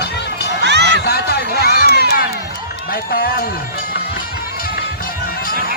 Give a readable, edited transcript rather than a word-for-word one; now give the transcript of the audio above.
ไปซ้ายจ้อยขวาครับทางด้านใบตอง